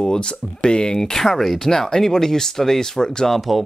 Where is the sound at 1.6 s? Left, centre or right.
Centre.